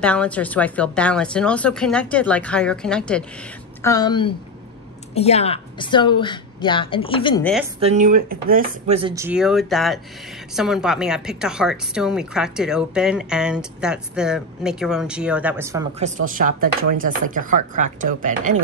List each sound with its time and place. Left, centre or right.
0.0 s a woman's voice: centre
3.8 s a woman's voice: centre
7.8 s speech: right
9.1 s a woman's voice: centre
16.0 s speech: right